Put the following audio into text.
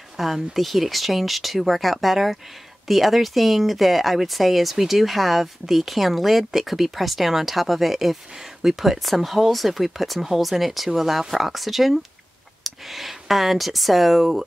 the heat exchange to work out better. The other thing that I would say is we do have the can lid that could be pressed down on top of it if we put some holes in it to allow for oxygen. And so